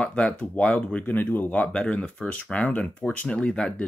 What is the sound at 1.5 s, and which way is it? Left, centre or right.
Speech, left.